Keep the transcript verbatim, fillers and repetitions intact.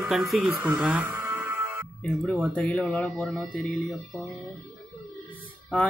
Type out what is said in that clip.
Config use பண்ணுறேன். எப்படி ஒத்த கையில் விளாட போகிறேனோ தெரியலையப்பா. ஆ.